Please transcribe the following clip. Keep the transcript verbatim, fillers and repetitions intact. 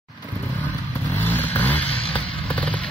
(no speech)